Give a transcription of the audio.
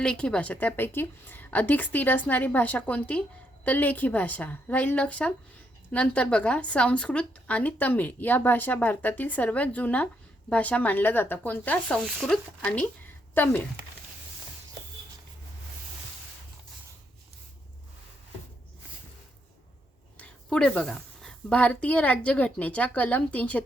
लेखी भाषा. त्यापैकी अधिक स्थिर असणारी भाषा कोणती? तर लेखी भाषा. राहील लक्षात. नंतर बघा, संस्कृत आणि तमिळ या भाषा भारतातील सर्वात जुना भाषा मानल्या जातात. कोणत्या? संस्कृत आणि तमिळ. पुढे बघा, भारतीय राज्यघटनेच्या कलम 300.